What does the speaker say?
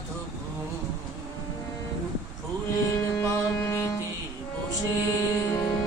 ফুলের পাপড়িতে বসে।